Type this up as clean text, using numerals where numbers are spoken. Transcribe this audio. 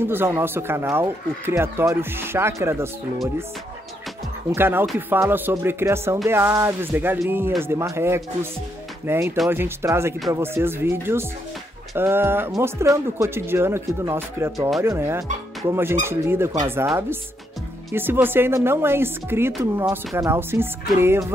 Bem-vindos ao nosso canal, o Criatório Chácara das Flores, um canal que fala sobre criação de aves, de galinhas, de marrecos, né? Então a gente traz aqui para vocês vídeos mostrando o cotidiano aqui do nosso criatório, né? Como a gente lida com as aves. E se você ainda não é inscrito no nosso canal, se inscreva.